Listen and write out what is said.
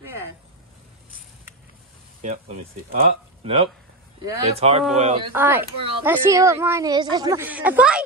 Yeah. Yep, let me see. Oh, nope. Yeah. It's hard boiled. All right, let's see what mine is. If I